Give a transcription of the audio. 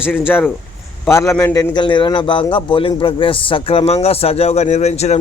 పరిశీలించారు. పార్లమెంట్ ఎన్నికల నిర్వహణ భాగంగా పోలింగ్ ప్రక్రియ సక్రమంగా, సజావుగా నిర్వహించడం.